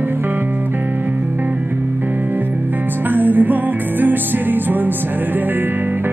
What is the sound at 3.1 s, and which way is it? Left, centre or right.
Music, right.